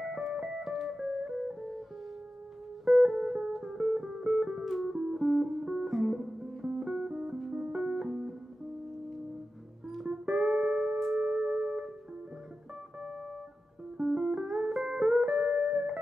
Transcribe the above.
(no speech)